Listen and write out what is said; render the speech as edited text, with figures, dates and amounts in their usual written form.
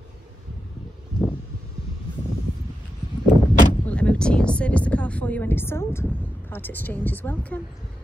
We'll MOT and service the car for you when it's sold. Part exchange is welcome.